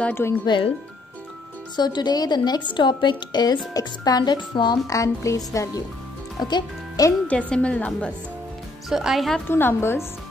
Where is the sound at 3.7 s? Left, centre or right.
Left.